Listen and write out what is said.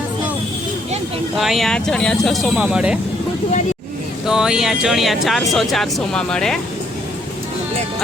તો અહીંયા આ ચણિયા 600માં મળે. તો અહીંયા ચણિયા 400 400માં મળે.